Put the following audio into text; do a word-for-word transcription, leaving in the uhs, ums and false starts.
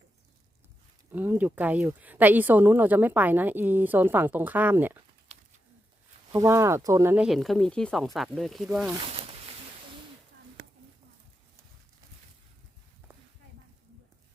อืมอยู่ไกลอยู่ แต่อีโซนนู้นเราจะไม่ไปนะ อีโซนฝั่งตรงข้ามเนี่ย เพราะว่าโซนนั้นเนี่ยเห็นเขามีที่ส่องสัตว์ด้วยคิดว่า